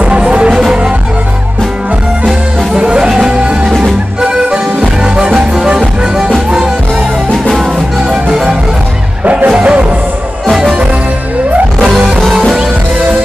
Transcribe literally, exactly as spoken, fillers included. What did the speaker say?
Venga para todos.